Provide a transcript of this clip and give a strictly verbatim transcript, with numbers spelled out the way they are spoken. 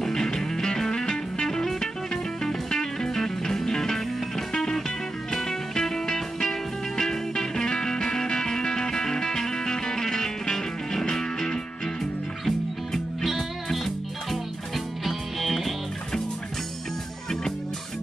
(no speech)